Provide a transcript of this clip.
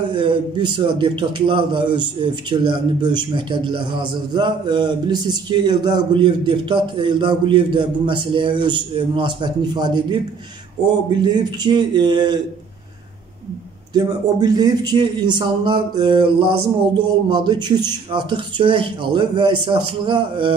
Bir sıra deputatlar da öz fikirlərini bölüşməkdədirlər hazırda. Bilirsiniz ki, Eldar Quliyev deputat, Eldar Quliyev də bu məsələyə öz münasibətini ifadə edib. O bildirib ki, insanlar lazım oldu olmadı kürk artıq çörək alır və israfçılığa.